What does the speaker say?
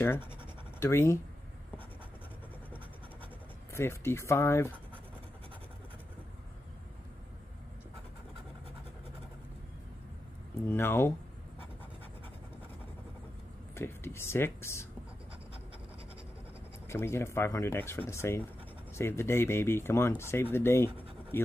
Here. 3. 55. No. 56. Can we get a 500x for the save? Save the day, baby. Come on, save the day. You